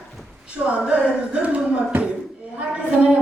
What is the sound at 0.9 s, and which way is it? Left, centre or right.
Music, right.